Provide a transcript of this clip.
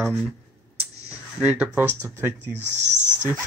You're supposed to pick these stupid.